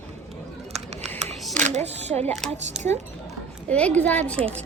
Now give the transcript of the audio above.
Şimdi şöyle açtım ve güzel bir şey çıktı.